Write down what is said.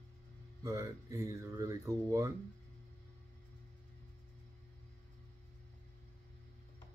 But he's a really cool one.